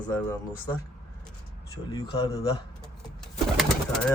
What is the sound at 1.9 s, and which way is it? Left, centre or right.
Speech, centre.